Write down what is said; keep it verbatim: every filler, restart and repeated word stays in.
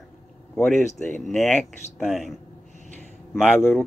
What is the next thing? My little